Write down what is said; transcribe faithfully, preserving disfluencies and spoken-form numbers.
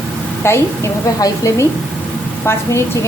তাই এভাবে হাই ফ্লেমেই পাঁচ মিনিট চিকেন।